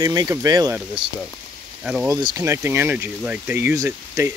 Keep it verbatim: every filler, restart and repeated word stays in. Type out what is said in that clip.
They make a veil out of this stuff, out of all this connecting energy. Like, they use it, they.